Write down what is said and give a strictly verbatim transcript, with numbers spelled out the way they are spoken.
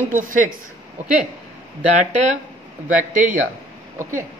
To fix, okay, that uh, bacteria, okay.